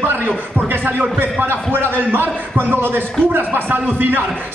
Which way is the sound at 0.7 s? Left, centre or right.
Right.